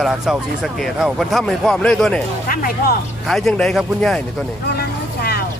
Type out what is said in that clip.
ลาดเช้าศรีสะเกษเฮาเพิ่นทำให้พร้อมเลยตัวนี้ ทำให้พ่อ ขายจังไดครับคุณยายนี่ตัวนี้ โลละ120